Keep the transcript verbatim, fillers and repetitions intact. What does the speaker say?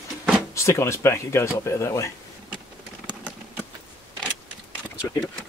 Stick on its back, it goes up better that way.